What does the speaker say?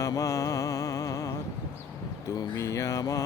আমার, তুমি আমার।